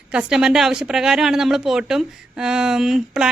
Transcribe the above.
കസ്റ്റമറിന്റെ ആവശ്യപ്രകാരമാണ് നമ്മൾ പോട്ടും.